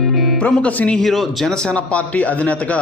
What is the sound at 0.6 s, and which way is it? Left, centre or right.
Speech, left.